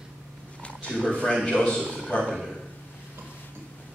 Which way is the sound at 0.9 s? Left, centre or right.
Centre.